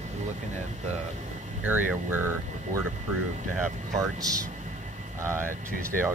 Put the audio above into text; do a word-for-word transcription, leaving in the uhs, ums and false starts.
Looking at the area where the board approved to have carts uh, Tuesday,